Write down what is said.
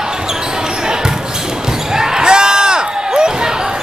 Yeah!